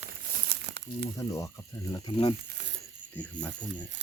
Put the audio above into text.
โอ้ท่านออกครับท่านเราทำงาน นี่คือหมายพวกนี้